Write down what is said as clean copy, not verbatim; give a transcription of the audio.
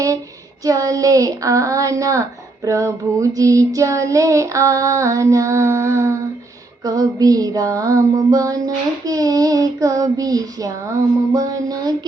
चले आना, प्रभु जी चले आना। कभी राम बन के, कभी श्याम बन।